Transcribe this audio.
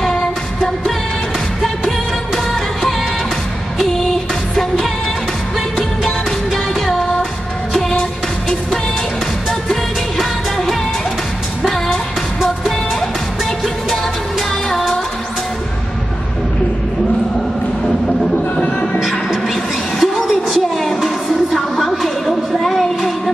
Don't play 다 그런 거라 해. 이상해 왜 긴가민가요? Can't explain 또 특이하다 해. 말 못해 왜 긴가민가요? 도대체 무슨 상황? Hey, don't play.